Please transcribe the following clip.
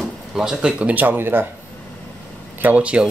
Nó sẽ kịch ở bên trong như thế này, theo cái chiều.